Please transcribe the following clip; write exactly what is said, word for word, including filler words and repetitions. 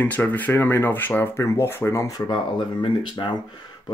Into everything. I mean, obviously I've been waffling on for about eleven minutes now, but